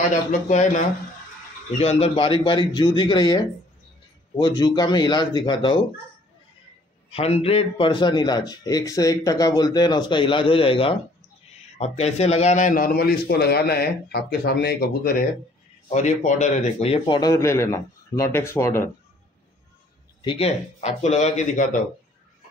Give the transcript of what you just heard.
आज आप लोग को है ना, ये जो अंदर बारीक बारीक जू दिख रही है, वो जू का मैं इलाज दिखाता हूँ। 100% इलाज, 101 टका बोलते हैं ना, उसका इलाज हो जाएगा। अब कैसे लगाना है, नॉर्मली इसको लगाना है। आपके सामने एक कबूतर है और ये पाउडर है, देखो ये पाउडर ले लेना, नोटेक्स पाउडर, ठीक है। आपको लगा के दिखाता हूँ।